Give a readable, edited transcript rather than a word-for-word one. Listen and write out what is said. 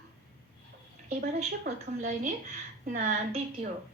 এবার আসে প্রথম লাইনের দ্বিতীয়।